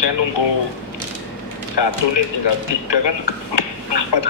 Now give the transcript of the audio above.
Saya nunggu satu nih, tinggal tiga kan, empat.